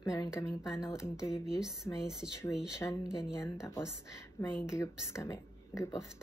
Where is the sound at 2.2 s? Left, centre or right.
Right.